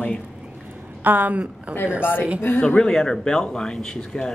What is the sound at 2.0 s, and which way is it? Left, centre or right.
Speech, left.